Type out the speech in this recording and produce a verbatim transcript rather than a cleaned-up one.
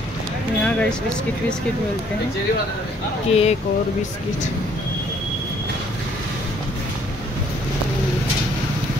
यहाँ guys biscuit विस्किट मिलते हैं, केक और बिस्किट।